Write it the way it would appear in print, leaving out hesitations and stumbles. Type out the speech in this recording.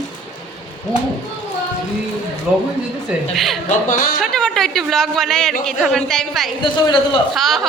ছোট মোটো একটু ব্লগ বানাই আর কি, যখন টাইম পাই। হ্যাঁ।